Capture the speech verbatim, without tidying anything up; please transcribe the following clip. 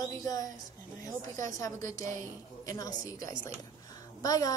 Love you guys, and I hope you guys have a good day, and I'll see you guys later. Bye, guys.